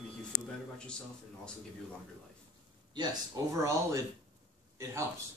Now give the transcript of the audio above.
Make you feel better about yourself and also give you a longer life. Yes, overall it helps.